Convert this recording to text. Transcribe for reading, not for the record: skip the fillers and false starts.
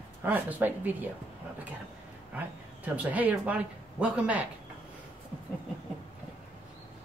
All right, let's make the video. All right, look at him. All right, tell him, say, hey, everybody, welcome back.